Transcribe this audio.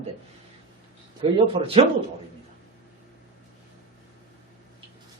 그 옆으로 전부 돌입니다.